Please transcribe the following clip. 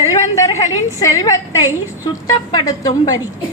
செல்வந்தர்களின் செல்வத்தை சுத்தப்படுத்தும் வரி.